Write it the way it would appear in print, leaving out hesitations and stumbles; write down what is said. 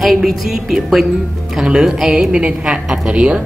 ABG ពាក្យពេញខាងលើ A មានន័យថា arterial។